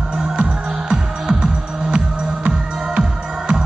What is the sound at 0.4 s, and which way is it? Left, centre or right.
Music, right.